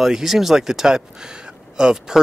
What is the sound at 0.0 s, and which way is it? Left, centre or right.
Speech, centre.